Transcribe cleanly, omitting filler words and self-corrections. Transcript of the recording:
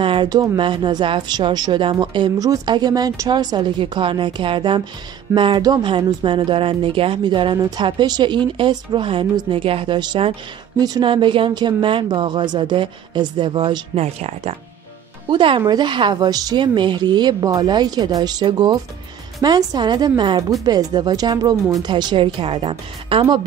مردم مهناز افشار شدم و امروز اگه من 4 ساله که کار نکردم، مردم هنوز منو دارن نگه می‌دارن و تپش این اسم رو هنوز نگه داشتن، می‌تونم بگم که من با آقازاده ازدواج نکردم. او در مورد حواشی مهریه بالایی که داشته گفت: من سند مربوط به ازدواجم رو منتشر کردم، اما.